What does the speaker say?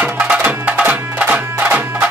(no speech)